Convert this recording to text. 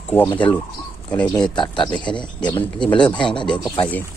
กลัวมันจะหลุดก็เลยไม่ตัดไปแค่นี้เดี๋ยวมันนี่มันเริ่มแห้งแล้วเดี๋ยวก็ไปเอง